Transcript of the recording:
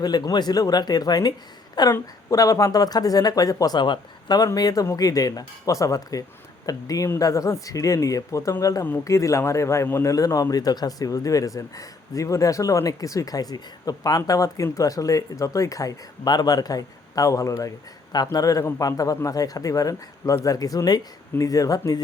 ফেলে ঘুমাইছিল, ওরা টের পায়নি, কারণ ওরা আবার পান্তা ভাত খাতে চায় না, কয় যে পচা ভাত। আর আমার মেয়ে তো মুখেই দেয় না পচা ভাত খেয়ে। তা ডিমটা যখন ছিঁড়ে নিয়ে প্রথম গালটা মুখেই দিলাম, আরে ভাই মনে হলো যেন অমৃত খাচ্ছি, বুঝতে পেরেছেন? জীবনে আসলে অনেক কিছুই খাইছি, তো পান্তা ভাত কিন্তু আসলে যতই খাই, বারবার খাই, তাও ভালো লাগে। তা আপনারাও এরকম পান্তা ভাত মাখায় খেতে পারেন, লজ্জার কিছু নেই, নিজের ভাত নিজে।